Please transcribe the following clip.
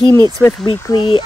He meets with weekly.